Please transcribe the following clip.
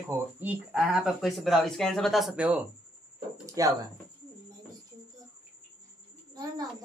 देखो ई आप कैसे बताओ, इसका आंसर बता सकते हो क्या होगा? -14 ना।